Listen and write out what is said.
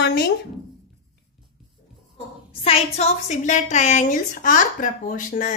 Sides of similar triangles are proportional.